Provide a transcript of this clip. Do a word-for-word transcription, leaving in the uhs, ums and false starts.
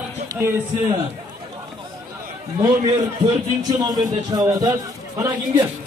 Ээси номер төртүнчү номерде чыгып атат. Кана, кимге?